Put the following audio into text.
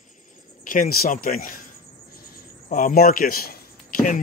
Ken something. Marcus. Ken.